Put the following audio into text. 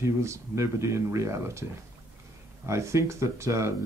He was nobody in reality. I think that